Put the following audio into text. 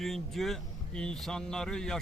Birinci insanları.